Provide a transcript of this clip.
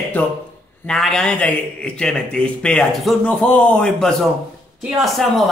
Detto, na canetta che ci mette speranza, sunnu furbi, su, ci lassamu.